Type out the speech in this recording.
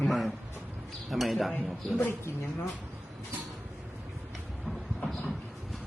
ทำไม ทำไมดักหัวคือ มันไม่ได้กินหยังเนาะ